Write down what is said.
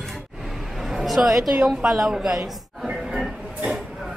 So, ito yung palaw, guys.